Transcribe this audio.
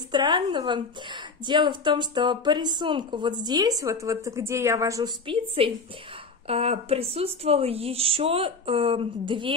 Странного. Дело в том, что по рисунку вот здесь, вот где я вожу спицей, присутствовало еще две.